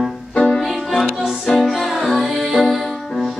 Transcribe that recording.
Mi cuerpo se cae.